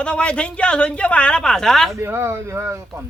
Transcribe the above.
તો વાય થઈને ગયા છો ને કે વાયરા પાછા? બેહો બેહો, કોમ.